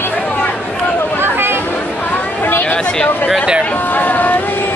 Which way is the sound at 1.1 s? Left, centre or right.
Right.